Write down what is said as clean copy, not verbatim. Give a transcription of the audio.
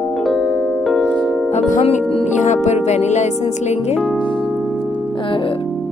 अब हम यहाँ पर वैनिला एसेंस लेंगे।